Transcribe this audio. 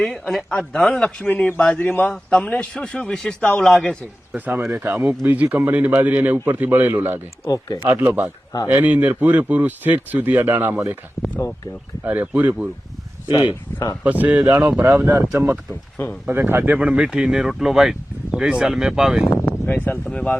અને આ ધનલક્ષ્મીની બાજરીમાં તમને શું શું વિશેષતાઓ લાગે છે? સામે દેખાય. અમુક બીજી કંપનીની બાજરી એને ઉપરથી બળેલું લાગે. આટલો ભાગ. એની અંદર પૂરેપૂરું છેક સુધી આ દાણામાં દેખાય. ઓકે ઓકે અરે, પૂરેપૂરું એ. પછી દાણો ભરાવદાર, ચમકતો. પછી ખાદ્ય પણ મીઠી ને રોટલો વ્હાઈટ. ગઈ સાલ મેં પાવેલી. ગઈ સાલ તમે.